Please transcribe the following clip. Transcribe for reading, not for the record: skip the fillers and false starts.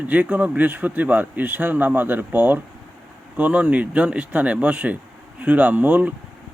যে কোনো বৃহস্পতিবার ঈশার নামাজের পর কোনো নির্জন স্থানে বসে সূরা মুলক।